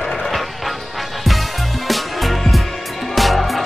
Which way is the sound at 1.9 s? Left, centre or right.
Centre.